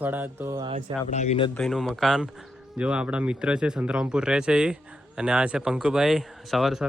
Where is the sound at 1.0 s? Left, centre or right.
Left.